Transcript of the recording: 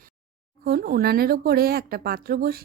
এখন উনানের ওপরে একটা পাত্র বসিয়ে।